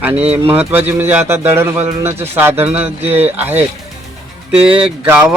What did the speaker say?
आणि महत्त्वाचे म्हणजे आता दळणवळणाचे साधनं जे आहेत ते.